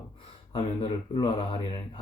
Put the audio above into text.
하며 너를 뿔라라 하리라.